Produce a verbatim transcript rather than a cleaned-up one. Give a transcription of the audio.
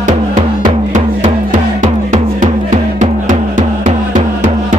(no speech)